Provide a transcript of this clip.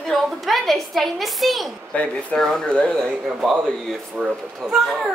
Middle of the bed, they stay in the sink. Babe, if they're under there, they ain't going to bother you if we're up at the top.